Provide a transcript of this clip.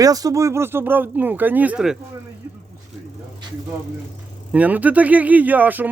Я з собою просто брав, ну, каністри. Я ніколи не їду пустий. Я завжди, блін. Ні, ну ти так, як і я, що.